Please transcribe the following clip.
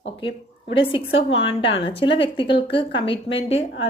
Okay, ഇവിടെ six of വാണ്ടാണ്. ചില വ്യക്തികൾക്ക് കമ്മിറ്റ്മെൻറ്റ്.